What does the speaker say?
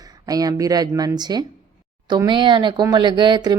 અહીંયા બિરાજમાન છે. તો મેં અને કોમલે ગાયત્રી.